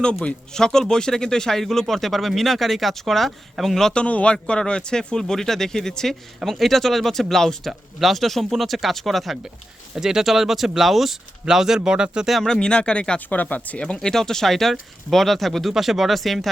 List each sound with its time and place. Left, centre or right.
0.5 s speech: centre
3.9 s speech: left; by 7.7 s centre
7.7 s speech: centre
9.9 s speech: centre
12.4 s speech: centre
13.1 s speech: left
13.8 s speech: left; by 16.5 s centre